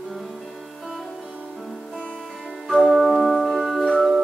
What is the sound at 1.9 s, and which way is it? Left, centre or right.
Music, left.